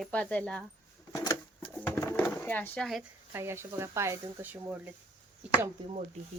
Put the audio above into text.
पाजायला. आणि हे असे आहेत काही असे बघा, पायातून कशी मोडलेत. ही चंपी मोठी ही.